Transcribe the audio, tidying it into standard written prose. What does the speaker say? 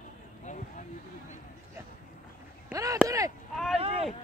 মারো জোরে।